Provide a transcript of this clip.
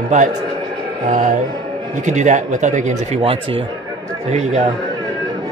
But you can do that with other games if you want to. So here you go.